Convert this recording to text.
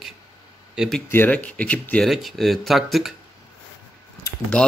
Epic diyerek, ekip diyerek taktık. Daha